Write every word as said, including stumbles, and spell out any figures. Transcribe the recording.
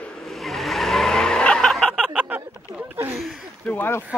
Dude, why the fuck?